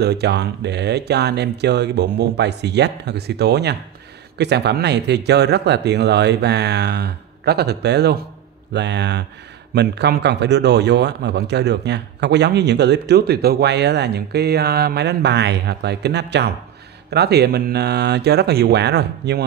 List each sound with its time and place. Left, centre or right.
0.0 s speech: right